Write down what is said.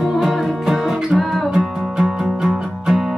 Wanna come out.